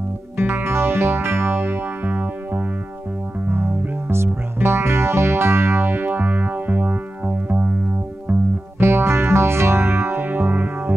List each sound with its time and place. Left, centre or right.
0.4 s music: right
8.7 s music: right